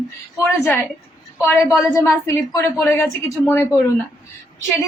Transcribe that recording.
পড়ে যায়, পরে বলে যে মা স্লিপ করে পড়ে গেছে, কিছু মনে করো না। সেদিন।